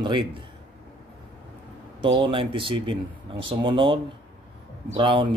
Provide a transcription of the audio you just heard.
Red, 297. Ang sumunod, brown.